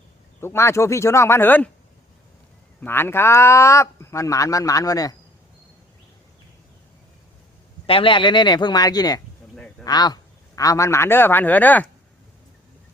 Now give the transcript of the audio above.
ลุกมาโชว์พี่โชว์น้องพันเหินหมานครับ มันหมานมันหมานวะเนี่ยแต้มแรกเลยเนี่ยเพิ่งมาเมื่อกี้เนี่ยเอามันหมานเด้อพันเหินเด้อ